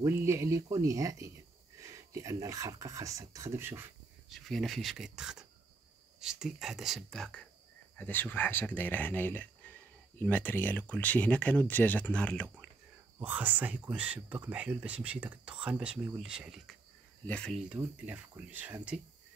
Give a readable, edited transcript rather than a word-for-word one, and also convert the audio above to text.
يولي عليكم نهائيا، لأن الخرقة خاصها تخدم. شوفي شوفي أنا فيش كيتخدم، شتي هذا شباك، هذا شوف حاشاك دايرة هنايا ال matériel وكل شيء. هنا كانوا الدجاجات النهار الأول، وخاصة يكون الشباك محلول باش يمشي داك الدخان باش ما يوليش عليك، لا في اللدون لا في كلش، فهمتي؟